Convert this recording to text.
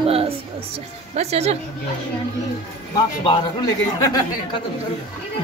बस, बस, बस, चाचा। बाहर रखो, लेके खत्म करो।